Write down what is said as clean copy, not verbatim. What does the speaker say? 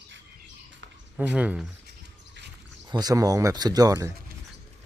อื้อหือ หัวสมองแบบสุดยอดเลย